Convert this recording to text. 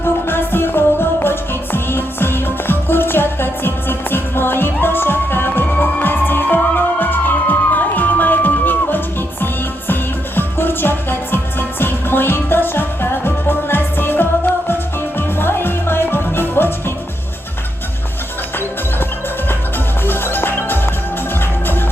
Пухнасті колобочки, ціп-ціп, курчатка, ціп-ціп-ціп, мої пташатка, ви пухнасті колобочки, ви мої майбутні квочки, ціп-ціп, курчатка, ціп-ціп-ціп, мої пташатка, ви пухнасті колобочки, ви мої майбутні квочки.